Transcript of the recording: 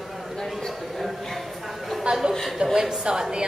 I looked at the website the